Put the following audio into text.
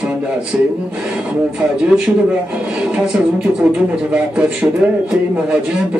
هسته اون منفجر شده و پس از اون که خودرو متوقف شده، عده‌ای مهاجم.